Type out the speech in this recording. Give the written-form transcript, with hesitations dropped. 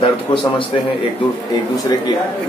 दर्द को समझते हैं, एक दूसरे की।